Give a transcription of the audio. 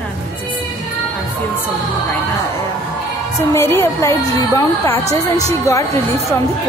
And I feel so good right now. Yeah. So Mary applied rebound patches and she got relief from the